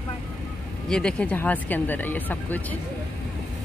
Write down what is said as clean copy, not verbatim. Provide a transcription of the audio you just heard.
ये देखें जहाज़ के अंदर है ये सब कुछ।